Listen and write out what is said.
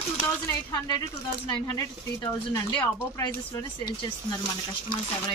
2800, 2900, 3000 అండి. Above prices లోనే sale చేస్తున్నారు మన కస్టమర్స్. ఎవరైతే.